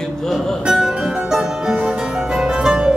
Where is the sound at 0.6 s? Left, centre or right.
Centre.